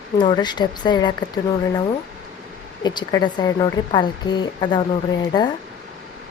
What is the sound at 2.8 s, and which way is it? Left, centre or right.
A woman's voice, centre.